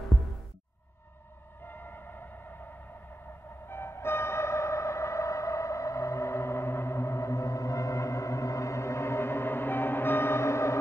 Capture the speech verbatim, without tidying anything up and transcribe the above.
(no speech)